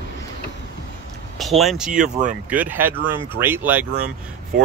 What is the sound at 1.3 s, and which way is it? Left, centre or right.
Speech, centre.